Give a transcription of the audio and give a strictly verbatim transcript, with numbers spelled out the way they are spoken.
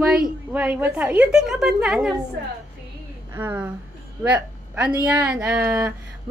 Why, why, what happened? You take a bath na, anak. Ah, well, ano yan, ah,